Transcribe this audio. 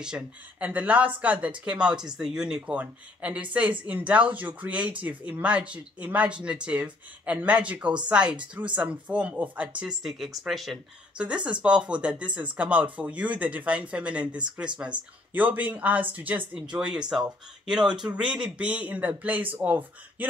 And the last card that came out is the unicorn. And it says, indulge your creative, imaginative, and magical side through some form of artistic expression. So this is powerful that this has come out for you, the Divine Feminine, this Christmas. You're being asked to just enjoy yourself, to really be in the place of,